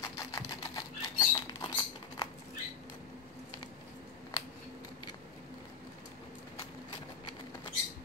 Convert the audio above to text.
(no speech)